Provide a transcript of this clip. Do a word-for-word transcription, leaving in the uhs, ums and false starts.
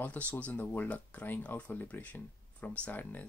All the souls in the world are crying out for liberation from sadness.